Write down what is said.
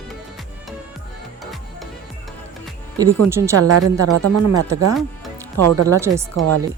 ఇది కొంచెం చల్లారిన తర్వాత మనం మెత్తగా పౌడర్లా చేసుకోవాలి.